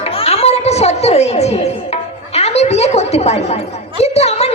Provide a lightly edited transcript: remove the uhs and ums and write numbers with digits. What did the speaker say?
আমার একটা শর্ত রয়েছে, আমি বিয়ে করতে পারি, কিন্তু আমার।